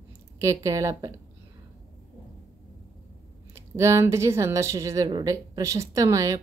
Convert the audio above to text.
K Kelappan. Gandhiji സന്ദർശിച്ചതിലൂടെ പ്രശസ്തമായ